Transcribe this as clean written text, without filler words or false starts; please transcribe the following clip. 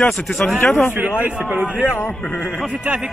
C'était syndicat, toi? C'est pas l'autre bière, hein. Quand j'étais avec